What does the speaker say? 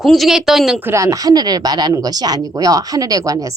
공중에 떠 있는 그러한 하늘을 말하는 것이 아니고요. 하늘에 관해서.